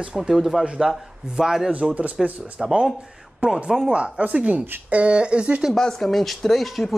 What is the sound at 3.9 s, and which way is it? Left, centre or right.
Speech, right.